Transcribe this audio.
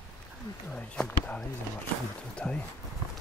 No idziemy dalej, zobaczymy tutaj.